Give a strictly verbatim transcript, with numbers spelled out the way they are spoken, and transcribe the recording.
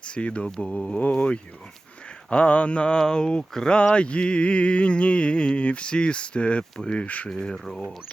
До бою, а на Україні всі степи широкі.